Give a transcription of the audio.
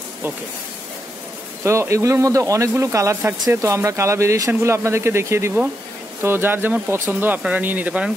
ওকে, তো এগুলোর মধ্যে অনেকগুলো কালার থাকছে, তো আমরা কালার ভেরিয়েশনগুলো আপনাদেরকে দেখিয়ে দিব। তো যার যেমন পছন্দ আপনারা নিয়ে নিতে পারেন।